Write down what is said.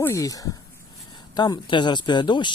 Там теж зараз піде дощ.